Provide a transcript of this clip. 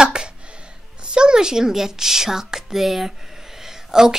So much you can get chucked there. Okay.